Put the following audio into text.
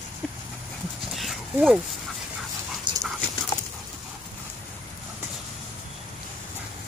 Whoa.